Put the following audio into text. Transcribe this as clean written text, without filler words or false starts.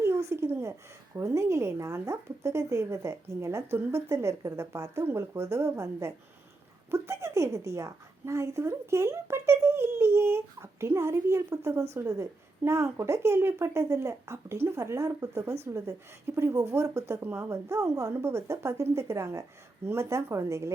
யோசிக்குதுங்க. குழந்தைங்களே, நான் தான் புத்தக தேவதை. நீங்கள்லாம் துன்பத்தில் இருக்கிறத பார்த்து உங்களுக்கு உதவ வந்தேன். புத்தக தேவதையா? நான் இதுவரை கேள்விப்பட்டதே இல்லையே அப்படின்னு அறிவியல் புத்தகம் சொல்லுது. நான் கூட கேள்விப்பட்டதில்லை அப்படின்னு வரலாறு புத்தகம் சொல்லுது. இப்படி ஒவ்வொரு புத்தகமாக வந்து அவங்க அனுபவத்தை பகிர்ந்துக்கிறாங்க. உண்மைதான் குழந்தைகளே.